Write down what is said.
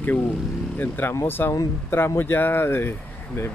Que hubo. Entramos a un tramo ya de